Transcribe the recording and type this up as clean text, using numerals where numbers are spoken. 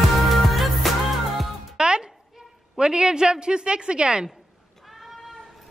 Good? When are you going to jump 2 sticks again?